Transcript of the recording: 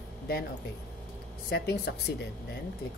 Then OK. Setting succeeded. Then click